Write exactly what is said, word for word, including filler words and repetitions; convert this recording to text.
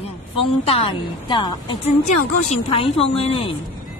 风大雨大，哎，真正有够像台风的呢。